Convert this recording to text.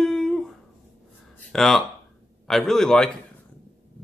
Now, I really like